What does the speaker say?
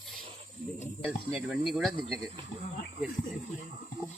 తెలిసినటువన్నీ కూడా దీంట్లోకి వేసేసాయి.